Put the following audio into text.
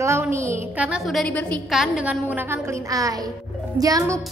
Silau nih, karena sudah dibersihkan dengan menggunakan clean eye. Jangan lupa.